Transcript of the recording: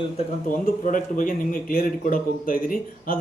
ಇರ್ತಕ್ಕಂಥ ಒಂದು ಪ್ರಾಡಕ್ಟ್ ಬಗ್ಗೆ ನಿಮಗೆ ಕ್ಲಿಯರಿಟಿ ಕೊಡೋಕೆ ಹೋಗ್ತಾ ಇದ್ದೀನಿ.